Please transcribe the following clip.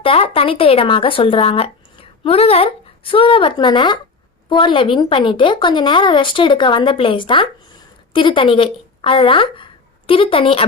தனித்த இடமாக சொல்கிறாங்க. முருகர் சூரபத்மனை போரில் வின் பண்ணிட்டு கொஞ்ச நேரம் ரெஸ்ட் எடுக்க வந்த பிளேஸ் தான் திருத்தணிகை. அதுதான் திருத்தணி.